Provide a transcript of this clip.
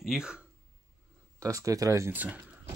Их, так сказать, разница.